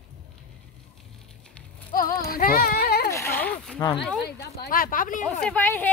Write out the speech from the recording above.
Não. Vai, Pablo. Você vai.